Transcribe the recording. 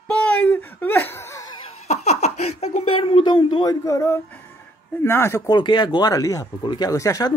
Tá com bermudão doido, caralho. Não, eu coloquei agora ali, rapaz. Coloquei agora. Se achar.